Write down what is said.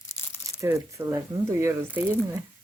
Çıtırtılarını duyuyoruz değil mi?